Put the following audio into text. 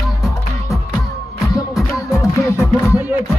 Stiamo vivendo la stessa cosa io e te.